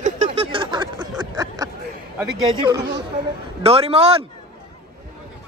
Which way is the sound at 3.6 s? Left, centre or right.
Centre.